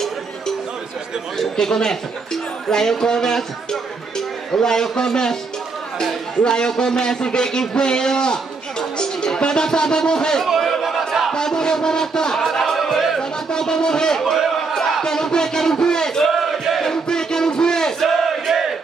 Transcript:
Quem começa? Lá eu começo. Lá eu começo. Lá eu começo e vem que vem, ó. Vai matar, vai morrer. Vai morrer, vai matar. Vai matar, vai morrer. Quero ver, quero ver. Quero ver, quero ver.